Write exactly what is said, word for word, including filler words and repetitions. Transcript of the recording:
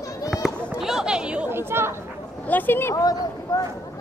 Yuk, eh yuk, Ica. Lah sini.